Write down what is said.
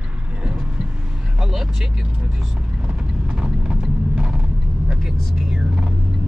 You know, I love chickens. I get scared.